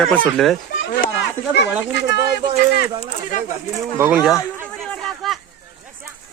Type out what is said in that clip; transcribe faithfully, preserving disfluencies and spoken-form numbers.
पण सुटलेले आहेत. बघून घ्या.